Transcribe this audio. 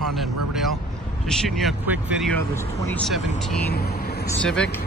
Honda in Riverdale. Just shooting you a quick video of this 2017 Civic.